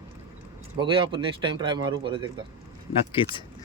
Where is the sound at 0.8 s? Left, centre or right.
Centre.